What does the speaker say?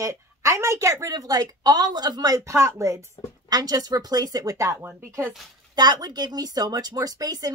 I might get rid of like all of my pot lids and just replace it with that one, because that would give me so much more space in